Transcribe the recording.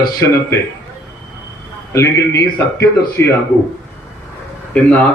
ദർശനത്തെ, അല്ലെങ്കിൽ നീ സത്യദർശിയാകൂ എന്ന.